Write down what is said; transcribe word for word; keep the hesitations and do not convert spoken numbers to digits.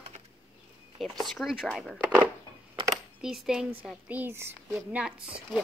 We have a screwdriver. These things, have these, we have nuts, we have